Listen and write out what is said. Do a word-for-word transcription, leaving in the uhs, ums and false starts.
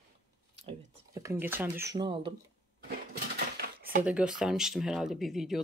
Evet. Bakın geçen de şunu aldım. Size de göstermiştim herhalde bir videoda.